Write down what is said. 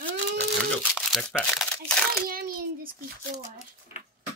Right, here we go. Next pack. I saw Yummy in this before.